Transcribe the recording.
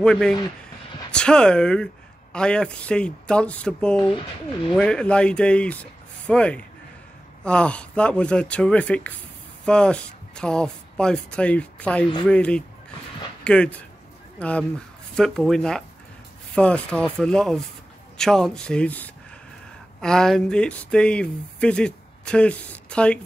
Women 2, AFC Dunstable Ladies 3. That was a terrific first half. Both teams played really good football in that first half. A lot of chances. And it's the visitors take